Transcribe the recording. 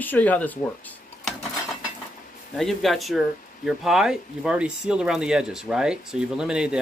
Show you how this works. Now you've got your pie, you've already sealed around the edges, right? So you've eliminated the